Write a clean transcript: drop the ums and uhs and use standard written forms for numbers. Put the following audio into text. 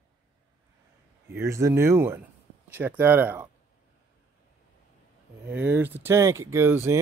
Here's the new one. Check that out. Here's the tank it goes in.